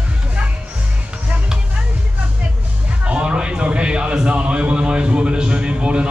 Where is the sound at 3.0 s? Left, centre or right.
Right.